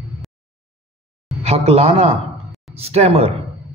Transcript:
हकलाना, stammer.